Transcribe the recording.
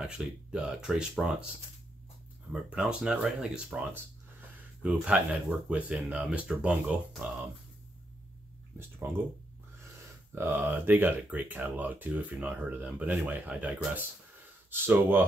Actually, Trey Spruance. Am I pronouncing that right? I think it's Spruance, who Patton had worked with in Mr. Bungo. Mr. Bungo? They got a great catalog too, if you've not heard of them. But anyway, I digress. So